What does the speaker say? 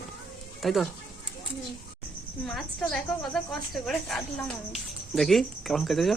তাই তো? মাছটা দেখো কত কষ্ট করে কাটলাম আমি। দেখি কেমন কেটেছো।